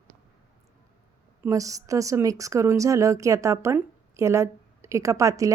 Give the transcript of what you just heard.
मस्त असं मिक्स करून झालं की आता आपण याला एका पातेल्यात.